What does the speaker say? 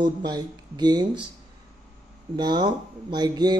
My games. Now my game.